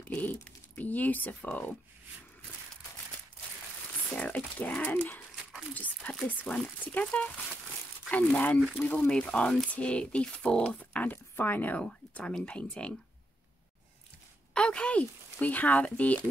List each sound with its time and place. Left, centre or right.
0.1 s speech: left
4.1 s speech: left
5.3 s a sound: centre
6.2 s speech: left
10.8 s speech: left
14.5 s speech: centre